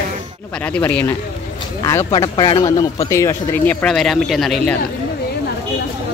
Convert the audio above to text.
പരാതി പറയാണ്. ആകെപ്പാടെപ്പോഴാണ് വന്ന് 37 വർഷത്തിൽ ഇനി എപ്പോഴാണ് വരാൻ പറ്റുമെന്നറിയില്ല.